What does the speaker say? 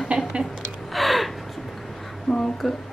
Mau ke.